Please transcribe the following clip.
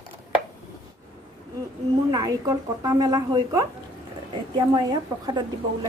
মোৰ নাৰিকল কটা মেলা হৈ গ'ল। এতিয়া মই এয়া প্ৰসাদত দিব ওলাইছোঁ।